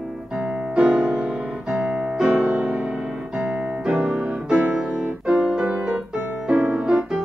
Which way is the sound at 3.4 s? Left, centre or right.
Centre.